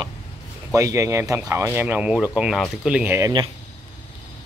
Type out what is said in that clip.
Quay cho anh em tham khảo, anh em nào mua được con nào thì cứ liên hệ em nha.